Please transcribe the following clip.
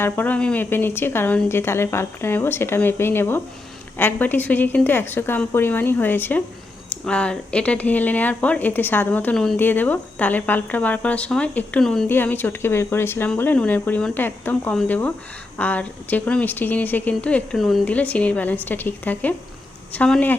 তারপরেও আমি মেপে নিচ্ছি, কারণ যে তালের পাল্পটা নেব সেটা মেপেই নেব। এক বাটি সুজি কিন্তু 100 গ্রাম পরিমাণই হয়েছে। আর এটা ঢেলে নেওয়ার পর এতে স্বাদ মতো নুন দিয়ে দেবো। তালের পাল্পটা বার করার সময় একটু নুন দিয়ে আমি চটকে বের করেছিলাম বলে নুনের পরিমাণটা একদম কম দেবো। আর যে কোনো মিষ্টি জিনিসে কিন্তু একটু নুন দিলে চিনির ব্যালেন্সটা ঠিক থাকে। সামান্য।